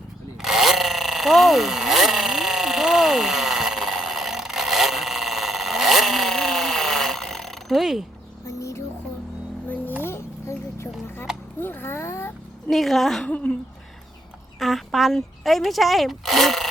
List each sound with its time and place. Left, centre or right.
0.4 s a sound: centre
8.4 s music: left
10.0 s a sound: left
12.7 s a woman's voice: centre
13.2 s speech: centre
14.6 s speech: centre